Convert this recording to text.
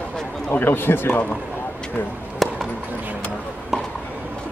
Okay, we can't see that one. Here.